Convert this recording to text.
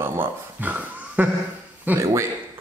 A month. They wait.